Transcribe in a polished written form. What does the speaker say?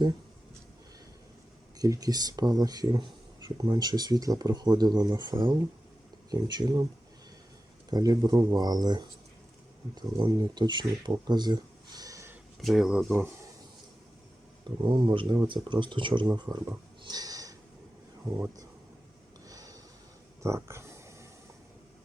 Кількість спалахів, щоб менше світла проходило на ФЕУ. Таким чином калібрували еталонні точні покази приладу. Тому, можливо, це просто чорна фарба. От. Так.